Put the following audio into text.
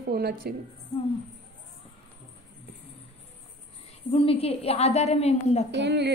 Phone వచ్చింది. ఇప్పుడు మీకు ఆధారం ఏముంది అక్క? ఏం లేదు.